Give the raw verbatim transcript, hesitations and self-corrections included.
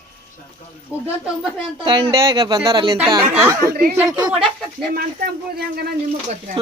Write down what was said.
ತಂಡ್ಯಾಗ ಬಂದಾರ ಅಲ್ಲಿಂತ. ನಿಮ್ಮ ಅಂತ ಹೆಂಗನ ನಿಮಗ್ ಗೊತ್ತಿರ.